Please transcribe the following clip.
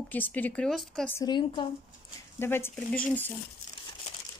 С перекрестка, с рынка. Давайте пробежимся.